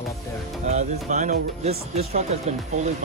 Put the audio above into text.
Up there. This truck has been fully